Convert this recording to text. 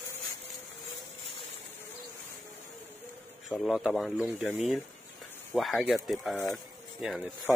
ان شاء الله طبعا لون جميل وحاجة بتبقى يعني.